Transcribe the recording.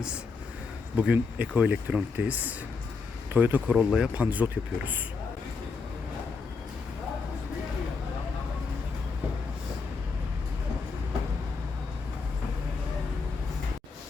Bugün Eko Elektronik'teyiz. Toyota Corolla'ya pandizot yapıyoruz.